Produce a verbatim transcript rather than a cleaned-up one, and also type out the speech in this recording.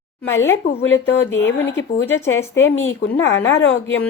మల్లె పువ్వులతో దేవునికి పూజ చేస్తే మీకున్న అనారోగ్యం.